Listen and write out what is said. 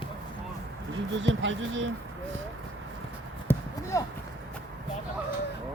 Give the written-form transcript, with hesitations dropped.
조심 조심, 발 조심.